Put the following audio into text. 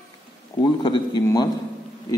કુલ ખરીદ કિંમત.